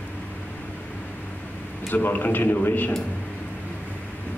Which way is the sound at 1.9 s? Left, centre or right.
Left.